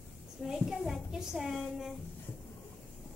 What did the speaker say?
Sveika, zaķu sēme!